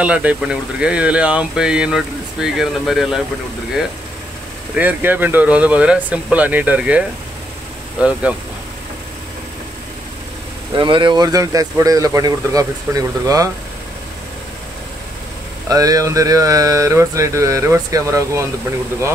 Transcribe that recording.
நல்லா டைப் பண்ணி கொடுத்துருக்கு. இதுலேயே ஆம்பு, இன்வெர்டர், ஸ்பீக்கர் இந்த மாதிரி எல்லாமே பண்ணி கொடுத்துருக்கு. Rear cabin door வந்து பார்த்தீங்கன்னா சிம்பிளாக நீட்டாக இருக்குது. Welcome. இதே மாதிரி ஒரிஜினல் டேக்ஸ் போர்டு இதில் பண்ணி கொடுத்துருக்கோம், ஃபிக்ஸ் பண்ணி கொடுத்துருக்கோம். அதுலேயே வந்து reverse light, reverse கேமராவுக்கும் வந்து பண்ணி கொடுத்துருக்கோம்.